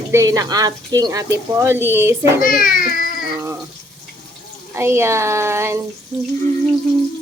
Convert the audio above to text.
Birthday ng aking Ate Polly. Say, dali. Oh. Ayan.